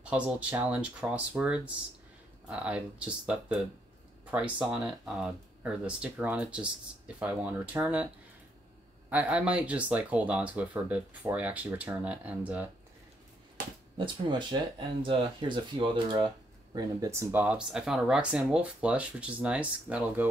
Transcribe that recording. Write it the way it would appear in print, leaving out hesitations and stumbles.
Puzzle Challenge Crosswords. I just left the price on it, or the sticker on it, just if I want to return it. I might just like hold on to it for a bit before I actually return it, and that's pretty much it. And here's a few other random bits and bobs. I found a Roxanne Wolf plush, which is nice. That'll go